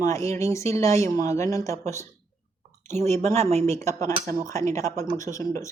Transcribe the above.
Mga earrings sila, yung mga ganun. Tapos, yung iba nga, may makeup pa nga sa mukha nila kapag magsusundo.